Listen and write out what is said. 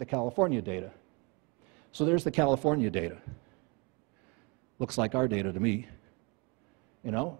The California data. So there's the California data. Looks like our data to me. You know,